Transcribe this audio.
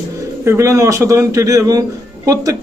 এগুলো অসাধারণ টেডি এবং প্রত্যেক।